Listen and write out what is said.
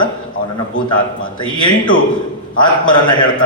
ಅವನನ್ನು ಭೂತಾತ್ಮ ಅಂತ. ಈ 8 ಆತ್ಮರನ್ನ ಹೇಳ್ತಾರೆ.